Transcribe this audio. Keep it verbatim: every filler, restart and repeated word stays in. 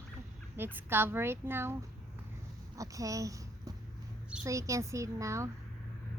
Let's cover it now. Okay. So you can see it now.